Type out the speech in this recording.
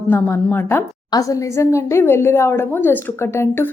అనమాట. అసలు నిజంగా అంటే వెళ్ళి రావడము జస్ట్ ఒక 10 to